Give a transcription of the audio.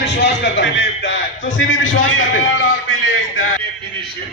وشواس کردا ہاں۔ Believe that. تسیں وی وشواس کردے ہو۔ We all are believing that. Finish it.